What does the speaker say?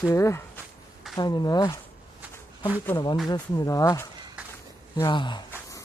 사장님의 30분을 만드셨습니다. 이야.